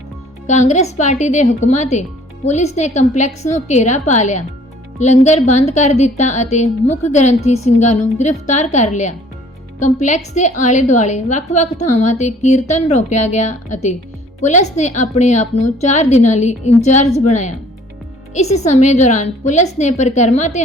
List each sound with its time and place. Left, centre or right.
0.4 s a woman's voice: left